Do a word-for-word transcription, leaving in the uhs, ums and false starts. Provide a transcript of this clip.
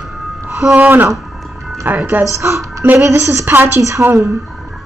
Oh no. Alright, guys. Maybe this is Patchy's home.